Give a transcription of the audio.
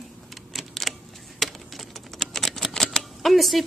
I'm gonna sleep.